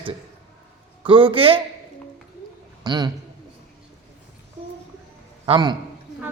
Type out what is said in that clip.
కూకి అమ్.